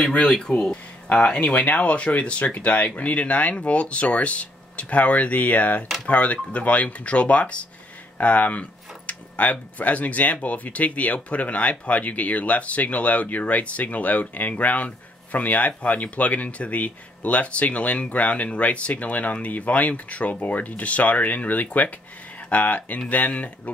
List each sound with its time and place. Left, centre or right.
0.3 s speech: centre